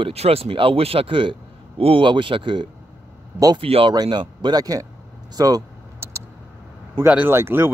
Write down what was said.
It. Trust me, I wish I could. Ooh, I wish I could. Both of y'all right now, but I can't. So we got to like live.